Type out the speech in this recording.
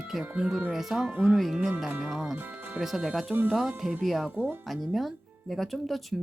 이렇게 공부를 해서 운을 읽는다면, 그래서 내가 좀 더 대비하고 아니면 내가 좀 더 준비.